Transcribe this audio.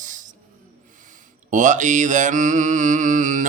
വഇദൻ.